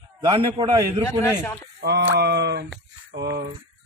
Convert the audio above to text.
దాన్ని కూడా ఎదుర్కొని.